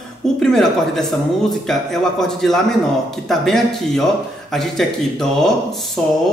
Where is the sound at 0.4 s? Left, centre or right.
Centre.